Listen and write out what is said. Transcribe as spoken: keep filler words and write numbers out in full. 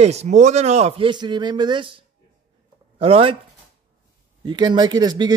Yes, more than half. Yes, you remember this? All right. You can make it as big as